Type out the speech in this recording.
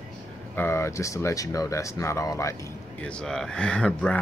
Just to let you know, that's not all I eat is brown.